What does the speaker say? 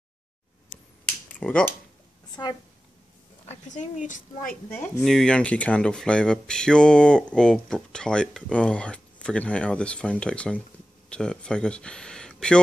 What we got? So, I presume you just like this? New Yankee Candle flavour, pure or type. Oh, I friggin' hate how this phone takes long to focus. Pure.